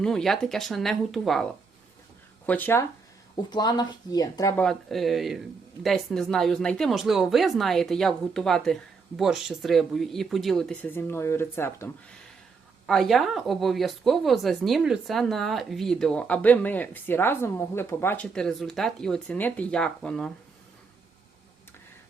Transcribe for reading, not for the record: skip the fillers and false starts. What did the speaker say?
Ну, я таке ще не готувала. Хоча у планах є. Треба десь, не знаю, знайти. Можливо, ви знаєте, як готувати борщ з рибою і поділитися зі мною рецептом. А я обов'язково зазнімлю це на відео, аби ми всі разом могли побачити результат і оцінити, як воно.